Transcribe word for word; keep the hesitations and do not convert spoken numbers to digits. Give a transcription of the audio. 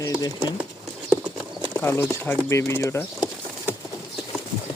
এই দেখেন কালো ঝাঁক বেবি জোড়া।